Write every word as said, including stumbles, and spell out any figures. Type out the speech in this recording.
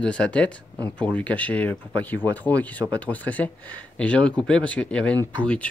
De sa tête, donc pour lui cacher, pour pas qu'il voit trop et qu'il soit pas trop stressé. Et j'ai recoupé parce qu'il y avait une pourriture.